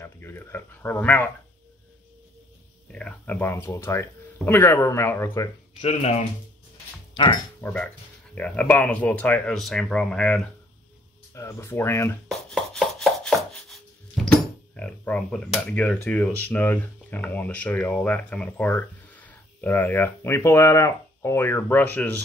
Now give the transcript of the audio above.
I have to go get that rubber mallet. Yeah, that bottom's a little tight. Let me grab a rubber mallet real quick. Should have known. All right, we're back. Yeah, that bottom was a little tight. That was the same problem I had beforehand. Had a problem putting it back together too. It was snug. Kind of wanted to show you all that coming apart. But yeah, when you pull that out, all your brushes